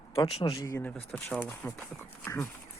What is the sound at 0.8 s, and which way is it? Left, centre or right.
Speech, centre.